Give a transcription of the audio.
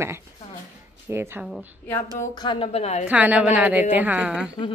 ये था वो। यहाँ पे वो खाना बना रहे थे। खाना बना रहे थे, हाँ।